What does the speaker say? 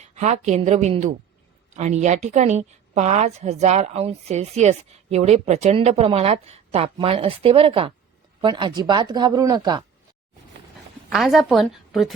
हा केंद्रबिंदू आणि या ठिकाणी 5000 अंश सेल्सिअस एवढे प्रचंड प्रमाणात तापमान असते बरं का. पण अजिबात घाबरू नका. आज आपण पृथ्वी.